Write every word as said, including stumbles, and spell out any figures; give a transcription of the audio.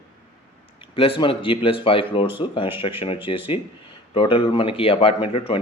Plus మనకి G plus five floors construction వచ్చేసి total మనకి అపార్ట్మెంట్లో ట్వంటీ.